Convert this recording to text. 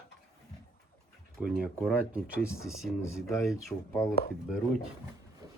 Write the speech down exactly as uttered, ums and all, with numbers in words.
Коні акуратні, чисті, сіно з'їдають, що впало, підберуть.